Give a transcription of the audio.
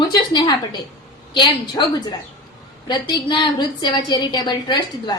હું છું સ્નેહા પટેલ. કેમ છો ગુજરાત? પ્રતિજ્ઞા વૃદ્ધ સેવા ચેરિટેબલ ટ્રસ્ટ દ્વારા.